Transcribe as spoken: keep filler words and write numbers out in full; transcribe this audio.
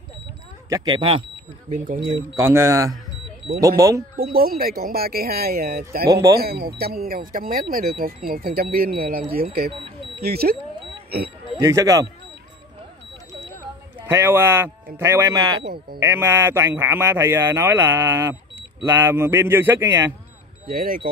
Chắc kịp ha. Pin còn nhiêu? Còn bốn bốn. Bốn bốn đây còn ba cây hai à, chạy bốn bốn. một trăm một trăm mét mới được một một phần trăm pin mà làm gì không kịp. Dư sức. Dư sức không? Theo theo em em Toàn Phạm thì nói là là pin dư sức cả nhà. Dễ đây còn.